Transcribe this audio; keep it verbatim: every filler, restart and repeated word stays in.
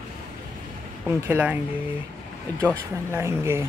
पंखे लाएंगे, exhaust fan लाएंगे।